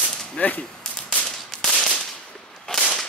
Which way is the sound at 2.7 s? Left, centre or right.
Centre.